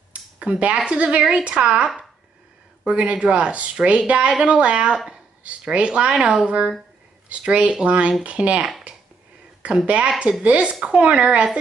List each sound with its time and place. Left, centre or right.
0.1 s speech: right
4.9 s speech: centre
5.4 s speech: right
8.9 s finger snapping: right
9.8 s speech: right